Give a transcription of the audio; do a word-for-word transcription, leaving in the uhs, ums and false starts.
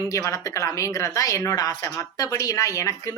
வளர்த்துக்கலாமேங்கிறது தான் என்னோட ஆசை. மற்றபடி நான் எனக்குன்னு.